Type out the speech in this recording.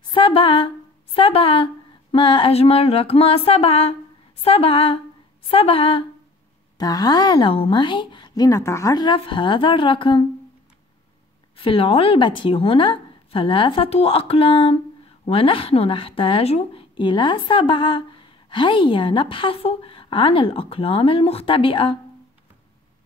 7 7، ما أجمل رقم 7 7 7. تعالوا معي لنتعرف هذا الرقم. في العلبة هنا 3 أقلام، ونحن نحتاج إلى 7. هيا نبحث عن الأقلام المختبئة.